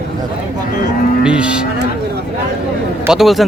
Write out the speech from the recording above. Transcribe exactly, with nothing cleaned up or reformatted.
বিশ। কত বলছেন?